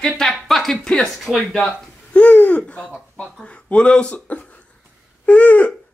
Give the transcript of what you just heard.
Get that fucking piss cleaned up, motherfucker. What else?